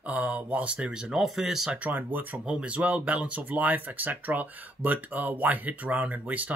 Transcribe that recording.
Whilst there is an office, I try and work from home as well, balance of life, etc. But why hit around and waste time?